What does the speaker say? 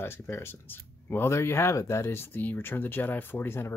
Size comparisons. Well, there you have it. That is the Return of the Jedi 40th anniversary.